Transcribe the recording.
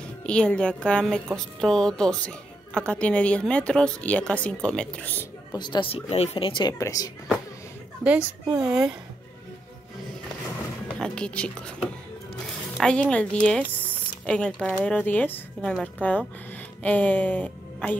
Y el de acá me costó 12. Acá tiene 10 metros y acá 5 metros. Pues está así la diferencia de precio. Después, aquí chicos, hay en el 10, en el paradero 10, en el mercado, hay